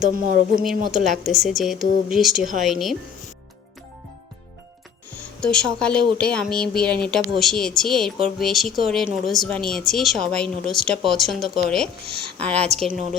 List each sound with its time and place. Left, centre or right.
0.0 s speech: right
0.9 s speech: centre
5.4 s speech: centre